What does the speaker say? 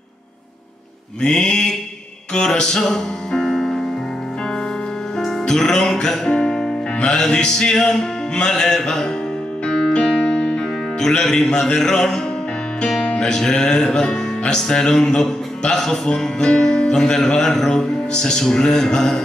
Mi corazón, tu ronca maldición maleva, tu lágrima de ron me lleva hasta el hondo bajo fondo donde el barro se subleva.